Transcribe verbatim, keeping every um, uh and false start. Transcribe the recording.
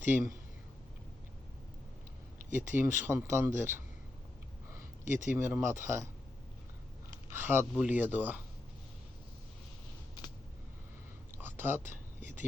এতিম এতিম সন্তানদের এতিমের মাথায় হাত বুলিয়ে দেওয়া, অর্থাৎ এতিম।